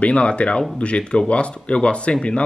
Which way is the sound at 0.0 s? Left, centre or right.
Left.